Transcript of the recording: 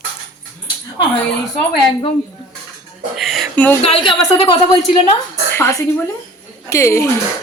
এই সব একদম। মুখ। কালকে আমার সাথে কথা বলছিল না, আসেনি বলে। কে?